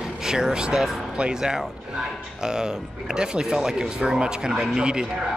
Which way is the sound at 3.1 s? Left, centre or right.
Centre.